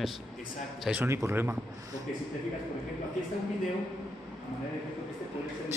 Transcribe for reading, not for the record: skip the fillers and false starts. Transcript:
Exacto. O sea, eso no hay problema. Porque si te fijas, por ejemplo, aquí está un video, a manera de ejemplo, este podría ser.